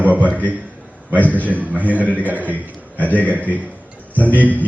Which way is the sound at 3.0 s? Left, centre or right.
Left.